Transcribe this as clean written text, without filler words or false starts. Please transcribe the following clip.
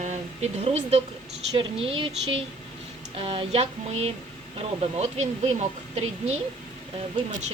Підгруздок чорніючий, як ми робимо? От він вимок 3 дні, вимочений.